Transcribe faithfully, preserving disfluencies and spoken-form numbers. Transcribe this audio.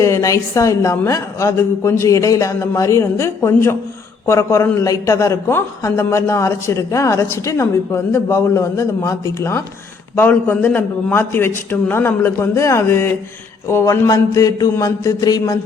நைஸாக இல்லாமல் அது கொஞ்சம் இடையில அந்த மாதிரி வந்து கொஞ்சம் கொர கொரன்னு லைட்டாக தான் இருக்கும். அந்த மாதிரி நான் அரைச்சிருக்கேன். அரைச்சிட்டு நம்ம இப்போ வந்து பவுலில் வந்து அதை மாற்றிக்கலாம். பவுலுக்கு வந்து நம்ம மாற்றி வச்சிட்டோம்னா நம்மளுக்கு வந்து அது one month, two month, three month.